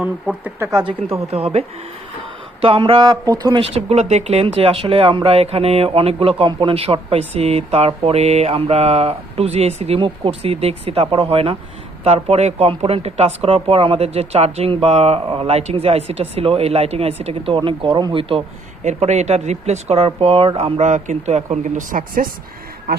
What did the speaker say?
প্রত্যেকটা কাজে কিন্তু হতে হবে। তো আমরা প্রথম স্টেপগুলো দেখলেন যে আসলে আমরা এখানে অনেকগুলো কম্পোনেন্ট শর্ট পাইছি, তারপরে আমরা 2G IC remove করছি, দেখছি, তারপরে হয় না। তারপরে কম্পোনেন্টে টাচ করার পর আমাদের যে চার্জিং বা লাইটিং যে আইসিটা ছিল, এই লাইটিং আইসিটা কিন্তু অনেক গরম হইতো। এরপরে এটা রিপ্লেস করার পর আমরা কিন্তু এখন কিন্তু সাকসেস।